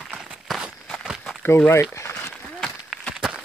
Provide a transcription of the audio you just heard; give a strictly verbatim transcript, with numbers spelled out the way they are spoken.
Go right.